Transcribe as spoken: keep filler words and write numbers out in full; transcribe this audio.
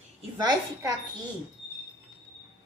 E vai ficar aqui.